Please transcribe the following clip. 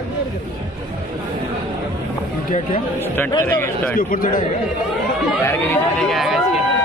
क्या क्या स्टंट करेंगे, स्टंट। इसके ऊपर चढ़ाएगा, पैर के बीच में लेके आएगा इसके।